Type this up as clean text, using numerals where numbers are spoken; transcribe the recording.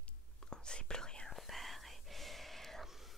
On ne sait plus rien faire et.